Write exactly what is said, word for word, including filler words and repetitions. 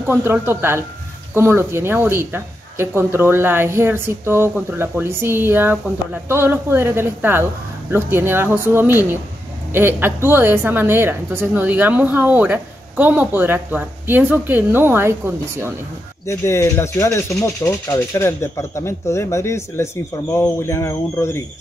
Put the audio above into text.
Un control total, como lo tiene ahorita, que controla ejército, controla policía, controla todos los poderes del Estado, los tiene bajo su dominio. Eh, actúa de esa manera. Entonces no digamos ahora cómo podrá actuar. Pienso que no hay condiciones. Desde la ciudad de Somoto, cabecera del departamento de Madriz, les informó William Agón Rodríguez.